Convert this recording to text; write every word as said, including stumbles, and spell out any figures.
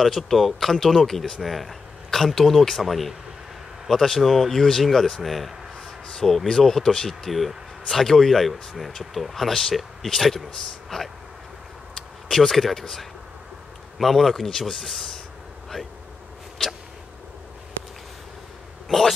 からちょっと関東農機にですね、関東農機様に私の友人がですね、そう溝を掘ってほしいっていう作業依頼をですね、ちょっと話していきたいと思います。はい、気をつけて帰ってください。間もなく日没です。はい、じゃあ。マジ。